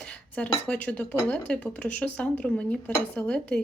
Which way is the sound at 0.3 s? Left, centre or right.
Left.